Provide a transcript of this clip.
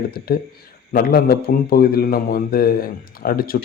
எடுத்துட்டு நல்லா அந்த புண் பகுதியில் நம்ம வந்து அடிச்சு.